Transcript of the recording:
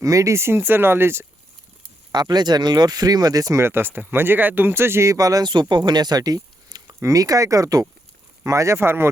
मेडिसिनचं knowledge आपल्या चॅनलवर फ्रीमध्येच मिळत असतं. म्हणजे काय, तुमचं शेळीपालन सोपं होण्यासाठी मी काय करतो माझ्या फार्मवर.